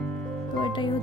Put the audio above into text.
তো এটাই।